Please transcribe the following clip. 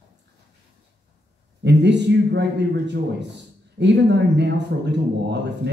In this you greatly rejoice, even though now for a little while, if